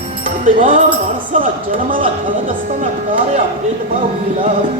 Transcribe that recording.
तेव्हा माणसाला जन्माला घालत असताना का रे हा भेदभाव केला?